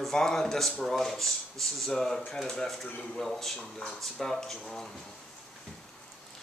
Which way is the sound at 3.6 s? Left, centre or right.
Centre.